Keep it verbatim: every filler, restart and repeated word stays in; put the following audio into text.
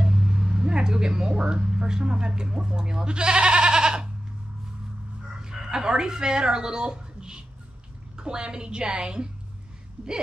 I'm gonna have to go get more. First time I've had to get more formula. I've already fed our little Calamity Jane.